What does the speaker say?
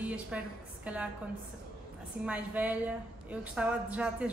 Espero que se calhar quando assim mais velha, eu gostava de já ter.